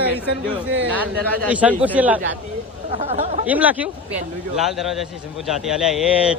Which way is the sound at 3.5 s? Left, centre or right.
Centre.